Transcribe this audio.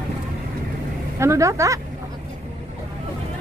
Ano data?